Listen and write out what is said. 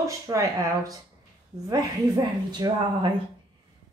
Straight out, very, very dry.